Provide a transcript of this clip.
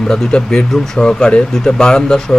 আমরা দুইটা বেডরুম সহকারে দুইটা বারান্দা সহ।